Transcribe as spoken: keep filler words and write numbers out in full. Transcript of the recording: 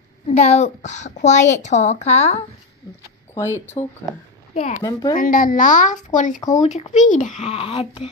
The Quiet Talker. Quiet Talker. Yeah. Remember? And the last one is called Greenhead.